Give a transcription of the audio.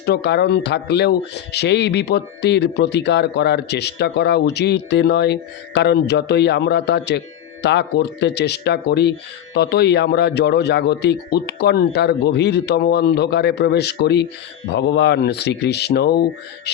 কারণ থাকলেও সেই বিপত্তির প্রতিকার করার চেষ্টা করা উচিত নয়, কারণ যতই আমরা তা করতে চেষ্টা করি, ততই আমরা জড়জাগতিক উৎকণ্ঠার গভীরতম অন্ধকারে প্রবেশ করি। ভগবান শ্রীকৃষ্ণও।